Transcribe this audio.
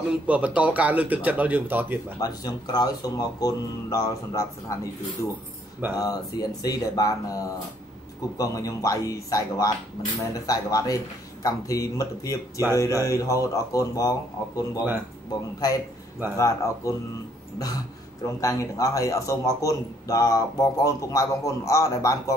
នឹងបន្តការលើកទឹកចិត្តដល់យើងបន្តទៀតបាទ។ បាទ ខ្ញុំក្រោយសូមអរគុណដល់សម្រាប់ស្ថានីយទូរទស្សន៍ CNC ដែលបានគូផ្គងឲ្យខ្ញុំវាយខ្សែក្រវ៉ាត់ មិនមែនតែខ្សែក្រវ៉ាត់ទេ កម្មវិធីមិត្តភាពជារឿយៗរហូត។ អរគុណបង អរគុណបង បងថេត បាទ អរគុណដល់ក្រុមការងារទាំងអស់ ហើយសូមអរគុណដល់បងប្អូនពុកម៉ែបងប្អូនទាំងអស់ដែលបានគាំ